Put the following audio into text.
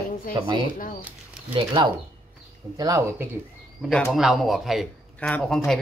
สมัย เด็กเล่า ผมจะเล่าแต่กี้มันเอาของลาวมาออกไทย ครับ เอาของไทยไป